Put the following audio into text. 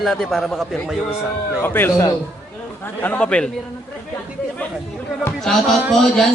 Natin para makapirma yung isang player. Papel sa... Ano papel? Shoutout po dyan.